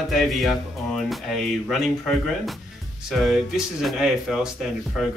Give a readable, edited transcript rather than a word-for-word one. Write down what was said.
Davey up on a running program. So this is an AFL standard program.